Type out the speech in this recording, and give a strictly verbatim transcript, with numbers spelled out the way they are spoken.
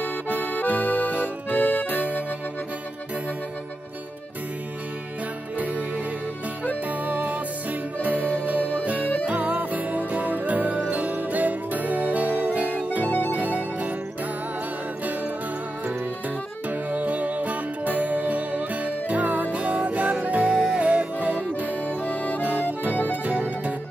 Guia-me, ó Senhor, na fulgurante luz da mensagem do amor, a glória me conduz.